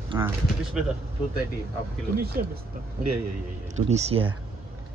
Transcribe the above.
This better. 230 half kilo. Tunisia best. Yeah. Tunisia.